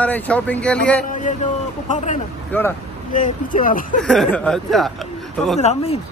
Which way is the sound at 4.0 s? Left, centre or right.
Centre.